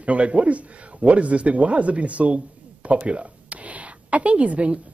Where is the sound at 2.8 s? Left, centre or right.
Right.